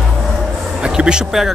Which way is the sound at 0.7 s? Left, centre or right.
Centre.